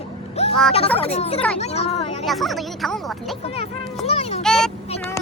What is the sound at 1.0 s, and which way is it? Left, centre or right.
A child's voice, left.